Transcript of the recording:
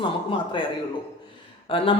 നമുക്ക് മാത്രമേ അറിയുള്ളൂ.